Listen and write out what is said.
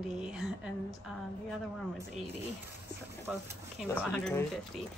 And the other one was 80. So both came to 150.